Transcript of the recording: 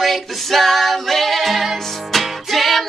Break the silence. Damn.